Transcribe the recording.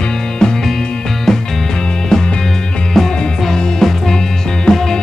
But it's only the touch of red.